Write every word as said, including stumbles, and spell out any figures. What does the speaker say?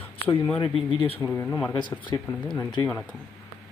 So இது மாதிரி videos உங்களுக்கு வேணும்னா மறக்காம சப்ஸ்கிரைப் பண்ணுங்கள். நன்றி, வணக்கம்.